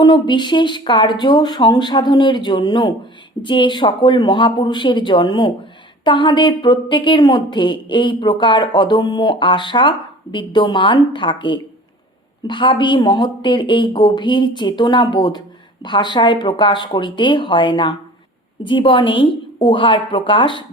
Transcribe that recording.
কোনো বিশেষ কার্য সংসাধনের জন্য যে সকল মহাপুরুষের জন্ম, তাহাদের প্রত্যেকের মধ্যে এই প্রকার অদম্য আশা বিদ্যমান থাকে। ভাবী মহত্বের এই গভীর চেতনাবোধ ভাষায় প্রকাশ করিতে হয় না, জীবনেই উহার প্রকাশ।